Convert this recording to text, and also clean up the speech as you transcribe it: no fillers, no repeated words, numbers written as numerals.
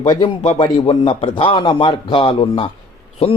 విభజింపబడి ఉన్న ప్రధాన మార్గాలున్న.